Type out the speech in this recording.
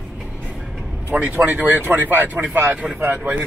20, 20, do I hear 25, 25, 25, do I hear